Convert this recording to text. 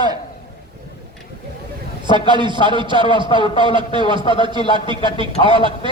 सकाळी 4:30 वाजता उठावं लागतंय, वस्तादाची लाठी काठी खावं लागते.